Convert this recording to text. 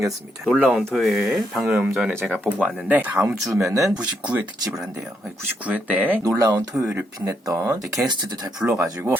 생겼습니다. 놀라운 토요일 방금 전에 제가 보고 왔는데 다음 주면은 99회 특집을 한대요. 99회 때 놀라운 토요일을 빛냈던 게스트들 다 불러가지고.